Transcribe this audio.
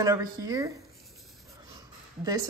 And over here, this